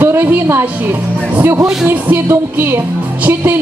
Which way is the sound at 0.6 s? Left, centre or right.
Right.